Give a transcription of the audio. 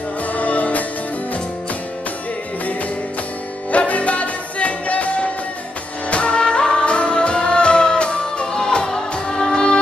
Yeah. Everybody sing it.